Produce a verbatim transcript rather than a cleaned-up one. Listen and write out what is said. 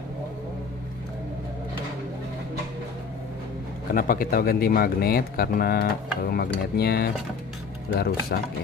Kenapa kita ganti magnet? Karena eh, magnetnya udah rusak ya.